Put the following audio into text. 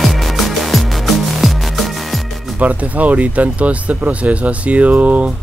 Mi parte favorita en todo este proceso ha sido